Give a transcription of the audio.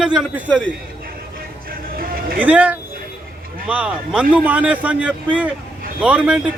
కనిపిస్తుంది. ఇదే మా మందు మానేస్తా అని చెప్పి గవర్నమెంట్.